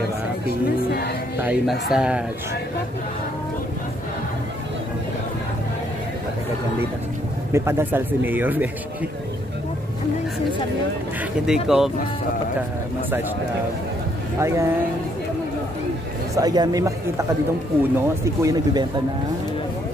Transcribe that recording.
Therapy, Thai massage. Patay ka dyan dito. May padasal si Mayor Beshi. Ano yung sinasabi mo? Hindi ko kapag massage daw. Ayan. So ayan, may makikita ka ditong puno. Si Kuya nagbibenta na.